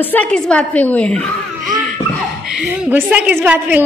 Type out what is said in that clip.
गुस्सा किस बात पे हुए हैं? गुस्सा किस बात पे?